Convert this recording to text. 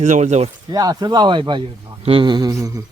जवळ जवळ. हे असं लावाय पाहिजे होतं. हम्म, हम्म, हम्म, हम्म.